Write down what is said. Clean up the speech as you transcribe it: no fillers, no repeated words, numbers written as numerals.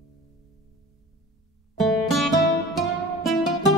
(no speech)